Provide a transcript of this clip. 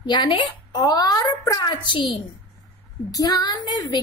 यानी और प्राचीन ज्ञान।